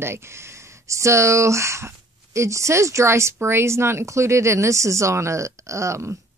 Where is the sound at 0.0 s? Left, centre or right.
Right.